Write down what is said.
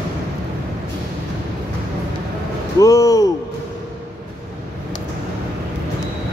Wow.